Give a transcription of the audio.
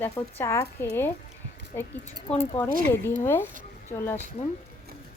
দেখো চা খেয়ে কিছুক্ষণ পরে রেডি হয়ে চলে আসলাম।